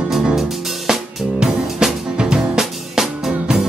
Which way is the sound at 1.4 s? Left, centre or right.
Centre.